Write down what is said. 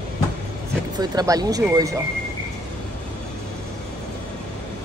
Esse aqui foi o trabalhinho de hoje, ó.